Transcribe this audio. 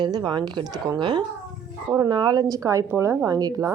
வாங்கி எடுத்துக்கோங்க. ஒரு 4-5 காய் போல் வாங்கிக்கலாம்.